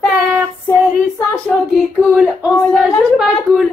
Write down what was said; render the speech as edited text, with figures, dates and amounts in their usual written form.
Faire, c'est du sang chaud qui coule, on se la joue pas cool.